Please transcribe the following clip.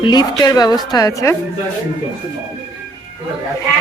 লিফটের ব্যবস্থা আছে।